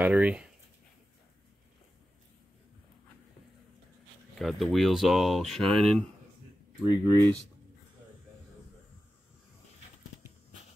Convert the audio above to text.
Battery. Got the wheels all shining, re-greased.